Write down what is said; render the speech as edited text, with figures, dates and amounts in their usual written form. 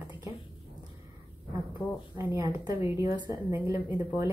പ്രാർത്ഥിക്കാം. അപ്പോൾ ഇനി അടുത്ത വീഡിയോസ് എന്തെങ്കിലും ഇതുപോലെ.